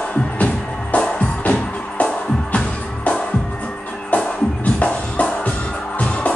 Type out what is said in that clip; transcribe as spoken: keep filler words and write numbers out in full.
(no speech)